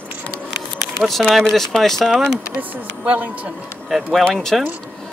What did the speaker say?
What's the name of this place, darling? This is Wellington. At Wellington.